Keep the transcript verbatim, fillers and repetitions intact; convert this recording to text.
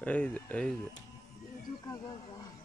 এই যে এই যে।